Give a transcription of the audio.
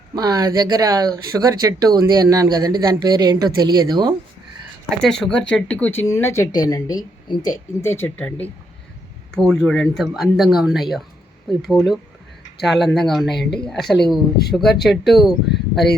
మా దగ్గర షుగర్ చెట్టు ఉంది అన్నాను కదండి, దాని పేరు ఏంటో తెలియదు. అయితే షుగర్ చెట్టుకు చిన్న చెట్టేనండి, ఇంతే ఇంతే చెట్టు అండి. పూలు చూడండి ఎంత అందంగా ఉన్నాయో, ఈ పూలు చాలా అందంగా ఉన్నాయండి. అసలు షుగర్ చెట్టు మరి.